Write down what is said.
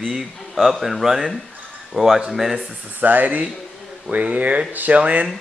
Up and running. We're watching Menace to Society. We're here chilling.